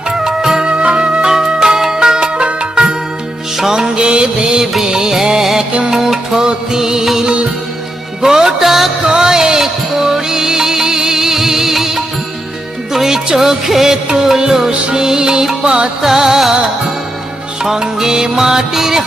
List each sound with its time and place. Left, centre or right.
0.3 s music: centre
0.6 s music: right
3.7 s music: right
6.3 s music: right
8.2 s music: centre
9.0 s music: right
13.8 s music: right
15.6 s music: right
16.0 s music: centre
17.6 s music: centre